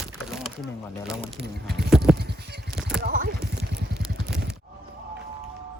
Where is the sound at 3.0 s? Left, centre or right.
Right.